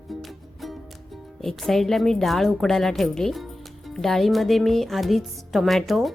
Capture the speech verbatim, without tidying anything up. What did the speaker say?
एक साईडला मी डाळ उकडायला ठेवली. डाळीमध्ये मी आधीच टोमॅटो.